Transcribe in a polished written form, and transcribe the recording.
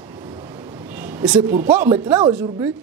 Et c'est pourquoi maintenant, aujourd'hui,